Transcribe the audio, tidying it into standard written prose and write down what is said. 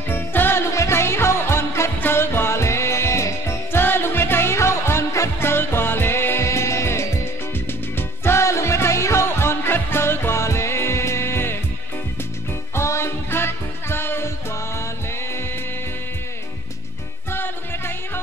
ၸိူဝ်းလုၵ်ႈမႄႈတႆးႁဝ်း ဢွၼ်ၶတ်းၸႂ်ၵႂႃႇလႄႈ၊ ၸိူဝ်းလုၵ်ႈမႄႈတႆးႁဝ်း ဢွၼ်ၶတ်းၸႂ်ၵႂႃႇလႄႈ၊ ၸိူဝ်းလုၵ်ႈမႄႈတႆးႁဝ်း ဢွၼ်ၶတ်းၸႂ်ၵႂႃႇလႄႈ၊ ဢွၼ်ၶတ်းၸႂ်ၵႂႃႇလႄႈ။ ၸိူဝ်းလုၵ်ႈမႄႈတႆးႁဝ်း